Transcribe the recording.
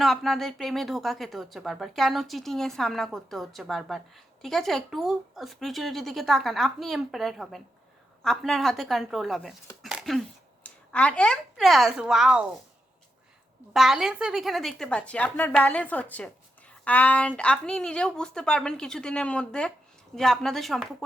আপনাদের প্রেমে ধোকা খেতে হচ্ছে বারবার? কেন চিটিংয়ের সামনা করতে হচ্ছে বারবার? ঠিক আছে, একটু স্পিরিচুয়ালিটির দিকে তাকান। আপনি এম্পায়ার হবেন, আপনার হাতে কন্ট্রোল হবে। আর এমপ্রেস, ওয়াও, ব্যালেন্সের এখানে দেখতে পাচ্ছি, আপনার ব্যালেন্স হচ্ছে। অ্যান্ড আপনি নিজেও বুঝতে পারবেন কিছুদিনের মধ্যে যে আপনাদের সম্পর্ক।